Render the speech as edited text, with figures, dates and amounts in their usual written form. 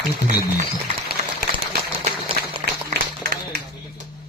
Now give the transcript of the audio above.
তুলে দিয়েছেন।